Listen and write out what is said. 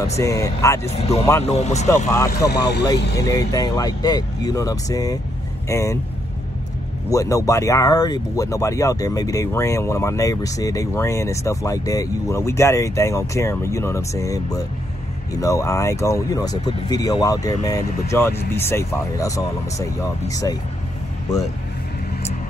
I'm saying? I just was doing my normal stuff, how I come out late and everything like that, you know what I'm saying? And what nobody, I heard it, but what nobody out there. Maybe they ran. One of my neighbors said they ran and stuff like that. You know, we got everything on camera, you know what I'm saying? But, you know, I ain't gonna, you know what I'm saying, put the video out there, man. But y'all just be safe out here. That's all I'm gonna say. Y'all be safe. But